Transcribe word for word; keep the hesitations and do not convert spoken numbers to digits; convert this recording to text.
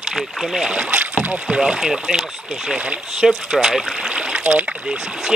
dit kanaal. Oftewel in het Engels te zeggen, subscribe on this channel.